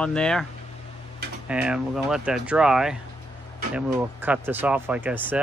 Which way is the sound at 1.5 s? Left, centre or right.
Centre.